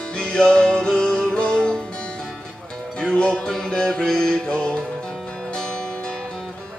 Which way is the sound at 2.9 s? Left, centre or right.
Left.